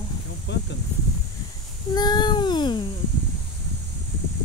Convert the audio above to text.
É um pântano. Não!